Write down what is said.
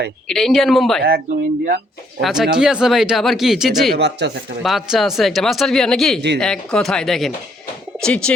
এটা ইন্ডিয়ান মুম্বাই। একদম ইন্ডিয়ান। আচ্ছা, কি আছে ভাই এটা আবার কি চিচি? বাচ্চা আছে একটা ভাই। বাচ্চা আছে একটা, মাস্টার বিয়ার নাকি? জি। এক কথায় দেখেন চিক।